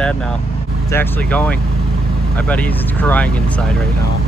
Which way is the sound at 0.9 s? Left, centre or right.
Centre.